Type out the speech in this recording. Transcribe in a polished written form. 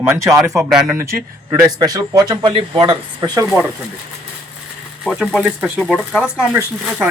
మంచి ఆరిఫా బ్రాండ్ నుంచి today special Pochampally border, special borders అండి. Pochampally special border, colours combinations కూడా చాలా.